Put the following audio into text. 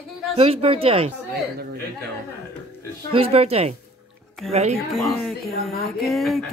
Whose birthday? It don't matter. Whose birthday? Ready?